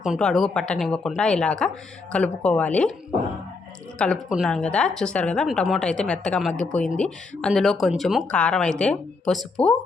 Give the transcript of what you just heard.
అడుగు పట్టనివ్వకుండా ఇలాగా కలుపుకోవాలి. కలుపుకున్నాం కదా, చూసారు కదా, టమోటా అయితే మెత్తగా మగ్గిపోయింది. అందులో కొంచెము కారం అయితే పసుపు.